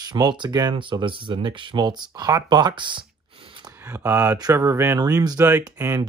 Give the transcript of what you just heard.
Schmaltz again. So this is the Nick Schmaltz hot box. Trevor Van Riemsdyk and